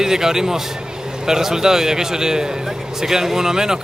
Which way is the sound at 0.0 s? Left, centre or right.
Centre.